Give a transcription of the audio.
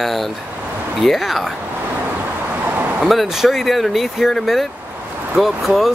I'm going to show you the underneath here in a minute. Go up close.